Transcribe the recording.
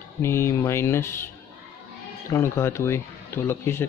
ની -3 ઘાત હોય તો લખી.